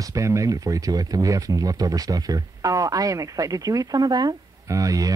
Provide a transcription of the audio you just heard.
Spam magnet for you, too. I think we have some leftover stuff here. Oh, I am excited. Did you eat some of that? Yeah.